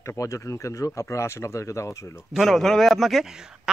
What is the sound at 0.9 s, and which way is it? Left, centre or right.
Speech, left.